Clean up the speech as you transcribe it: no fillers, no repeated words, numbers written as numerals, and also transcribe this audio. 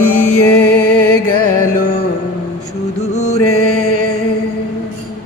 হারিয়ে গেল সুদূরে।